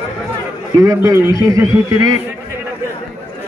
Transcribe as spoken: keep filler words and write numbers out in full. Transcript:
ಇದೊಂದು ವಿಶೇಷ ಸೂಚನೆ.